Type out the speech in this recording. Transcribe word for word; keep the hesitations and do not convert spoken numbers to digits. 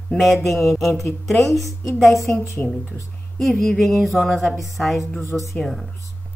Medem entre três e dez centímetros e vivem em zonas abissais dos oceanos.